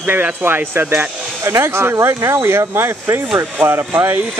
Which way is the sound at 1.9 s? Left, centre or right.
Right.